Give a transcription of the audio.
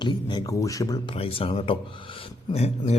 Negotiable പ്രൈസാണ് കേട്ടോ.